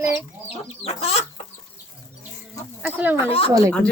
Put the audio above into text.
আসসালামু আলাইকুম। ওয়ালাইকুম।